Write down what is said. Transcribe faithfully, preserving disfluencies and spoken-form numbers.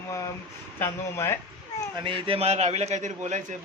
चांदू मामा आहे. आणि इथे मला रावीला काहीतरी बोलायचं आहे.